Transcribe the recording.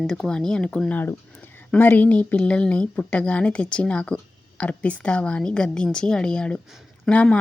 ఎందుకు అని అనుకున్నాడు. మరి నీ పిల్లల్ని పుట్టగానే తెచ్చి నాకు అర్పిస్తావా అని గద్దించి అడిగాడు. నా.